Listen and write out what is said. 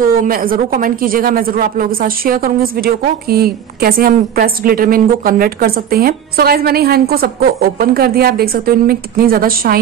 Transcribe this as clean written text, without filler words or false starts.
तो मैं जरूर कमेंट कीजिएगा, मैं जरूर आप लोगों के साथ शेयर करूंगी इस वीडियो को कि कैसे हम प्रेस्ड ग्लिटर में इनको कन्वर्ट कर सकते हैं। सो गाइस, मैंने यहाँ इनको सबको ओपन कर दिया, आप देख सकते हो इनमें कितनी ज्यादा शाइन।